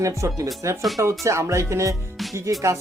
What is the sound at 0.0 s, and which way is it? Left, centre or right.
Speech, right.